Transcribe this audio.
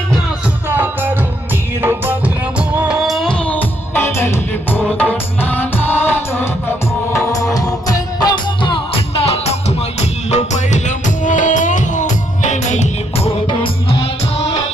సుధాకరు మీరు భద్రము. నేనెళ్ళిపోతున్నా నా లోకము. పెద్దమ్మ అండాలమ్మ ఇల్లు పైలము. నేనెళ్ళిపోతున్నా.